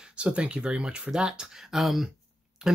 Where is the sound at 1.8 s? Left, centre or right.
Centre.